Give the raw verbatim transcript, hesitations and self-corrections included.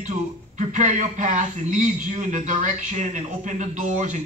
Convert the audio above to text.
To prepare your path and lead you in the direction and open the doors and